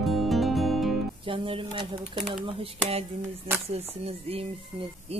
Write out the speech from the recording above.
Canlarım merhaba, kanalıma hoş geldiniz. Nasılsınız? İyi misiniz?